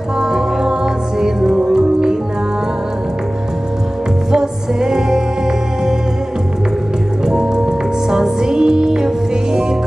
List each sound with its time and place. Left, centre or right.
0.2 s music: right
4.3 s music: right
7.2 s music: right